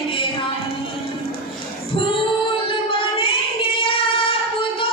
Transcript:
हम फूल बनेंगे।